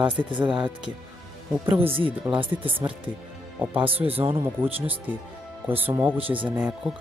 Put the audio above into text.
Vlastite zadatke. Upravo zid vlastite smrti opasuje zonu mogućnosti koje su moguće za nekog.